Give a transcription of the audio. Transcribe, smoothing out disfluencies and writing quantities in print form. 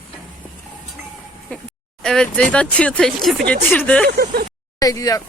Evet, Ceyda çığ tehlikesi geçirdi. Diyeceğim.